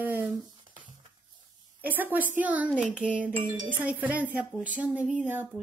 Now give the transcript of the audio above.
Esa cuestión de esa diferencia, pulsión de vida,